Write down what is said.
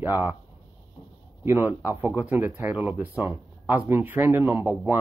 You know, I've forgotten the title of the song. Has been trending number 1.